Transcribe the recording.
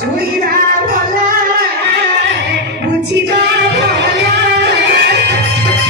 ଛୁଇଁବା ଭଲା, ବୁଝିବା ଭଲା।